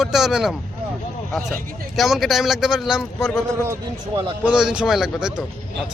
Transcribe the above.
করতে পারবে নাম? আচ্ছা, কেমন কি টাইম লাগতে পারে নাম পরিবর্তন? 15 দিন সময় লাগবে। 15 দিন সময় লাগবে, তাই তো? আচ্ছা।